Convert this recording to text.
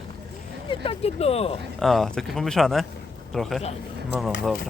Nie takie no. A, takie pomieszane? Trochę? No, dobra.